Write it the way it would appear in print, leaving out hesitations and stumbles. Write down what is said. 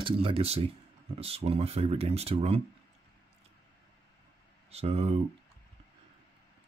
Legacy. That's one of my favourite games to run. So